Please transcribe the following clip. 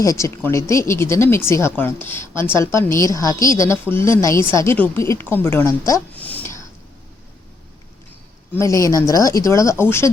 ಹೆಚ್ಚಿಟ್ಕೊಂಡಿದ್ದೆ. ಈಗ ಇದನ್ನು ಮಿಕ್ಸಿಗೆ ಹಾಕೋಣ. ಒಂದು ಸ್ವಲ್ಪ ನೀರು ಹಾಕಿ ಇದನ್ನು ಫುಲ್ ನೈಸಾಗಿ ರುಬ್ಬಿ ಇಟ್ಕೊಂಡ್ಬಿಡೋಣಂತ. ಆಮೇಲೆ ಏನಂದ್ರೆ ಇದ್ರೊಳಗೆ ಔಷಧಿ.